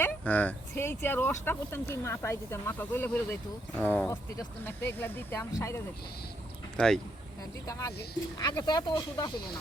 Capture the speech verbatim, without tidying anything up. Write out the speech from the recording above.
হ্যাঁ। সেই চেয়ার রসটা করতাম কি মাথায় দিতাম, মাথা জ্বলে ফেলে যেত। ও। অস্থি টস্থি না এগুলা দিতাম, সাইরে যেত। তাই? হ্যাঁ, দিতাম আগে। আগে তো এত ওষুধ আসলো না।